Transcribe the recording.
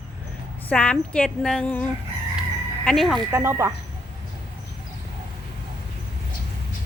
371อันนี้ของตะนบเหรอ?